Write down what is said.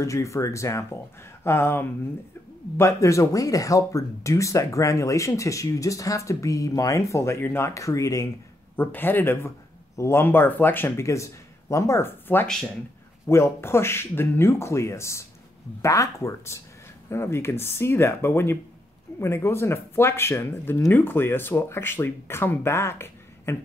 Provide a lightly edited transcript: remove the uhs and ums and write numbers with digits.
Surgery, for example. But there's a way to help reduce that granulation tissue. You just have to be mindful that you're not creating repetitive lumbar flexion, because lumbar flexion will push the nucleus backwards. I don't know if you can see that, but when it goes into flexion, the nucleus will actually come back and